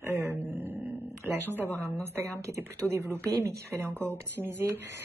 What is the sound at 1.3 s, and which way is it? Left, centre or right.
Speech, right.